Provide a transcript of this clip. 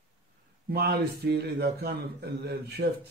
مع ال steel إذا كان ال shaft.